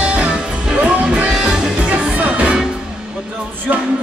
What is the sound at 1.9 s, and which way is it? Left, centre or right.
Music, right.